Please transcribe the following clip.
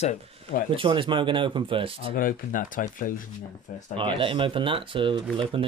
So, right. Which one is Mo going to open first? I'm going to open that Typhlosion then first, I guess. Alright, let him open that, so we'll open